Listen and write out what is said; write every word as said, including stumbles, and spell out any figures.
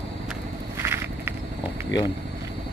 Oh, yun.